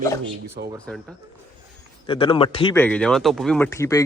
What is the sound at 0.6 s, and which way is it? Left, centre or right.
Speech, right.